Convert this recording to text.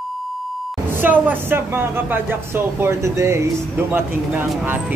So what's up mga kapadyak? So for today is dumating na ang ating